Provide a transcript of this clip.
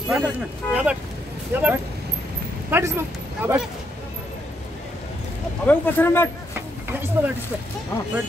यहाँ बैठ, यहाँ बैठ, बैठ इसमें, यहाँ बैठ। अबे ऊपर से बैठ, इस पे बैठ, इस पे। हाँ बैठ।